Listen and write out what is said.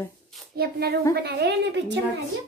ये अपना रूम बना रहे हैं, पीछे बना रही।